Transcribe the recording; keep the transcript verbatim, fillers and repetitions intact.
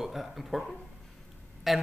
Uh, important. And.